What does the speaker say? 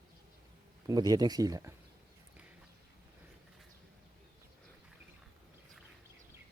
ผมก็สิเฮ็ดจั่งซี้แหละ